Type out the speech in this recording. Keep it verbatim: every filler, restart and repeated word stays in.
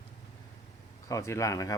เข้าที่ล่างนะครับ